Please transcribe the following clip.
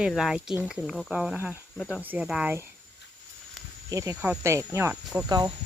หลายกิ่งขึ้นกว่าเก่านะคะ ไม่ต้องเสียดาย เฮ็ดให้เขาแตกยอดกว่าเก่า